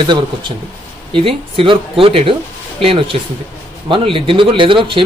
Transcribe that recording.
Leather work వచ్చింది. ఇది silver coated plane వచ్చేసింది. మనం దీన్ని కూడా లెదర్ వర్క్.